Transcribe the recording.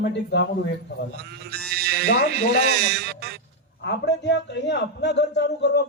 Automatic ગામડું એક થવા લાગે, ગામ જોડાવા માંડે. આપણે ત્યાં અહીંયા અપના ઘર ચાલુ કરવા.